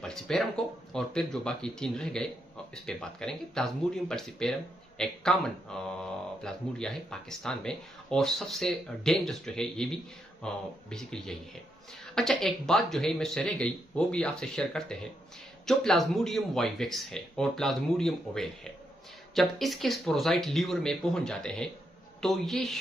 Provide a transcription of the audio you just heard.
फल्सीपेरम को, और फिर जो बाकी तीन रह गए इस पे बात करेंगे। प्लाज्मोडियम फल्सीपेरम एक कॉमन प्लाज्मोडिया है पाकिस्तान में और सबसे डेंजरस जो है ये भी बेसिकली यही है। अच्छा, एक बात जो है मैं से रह गई वो भी आपसे शेयर करते हैं। जो प्लाज्मोडियम वाइवेक्स है और प्लाज्मोडियम ओवेल है, जब इसके स्पोरोजाइट लीवर में पहुंच जाते हैं तो ये